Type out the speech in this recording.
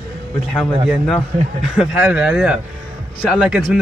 ولد الحومه ديالنا بحال بحال. ان شاء الله كنتمنى.